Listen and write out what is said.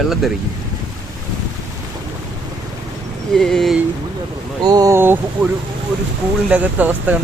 വെള്ളം തെറിക്കും. ഏയ്. ഓ, ഒരു സ്കൂളിന്റെ അകത്തെ അവസ്ഥ.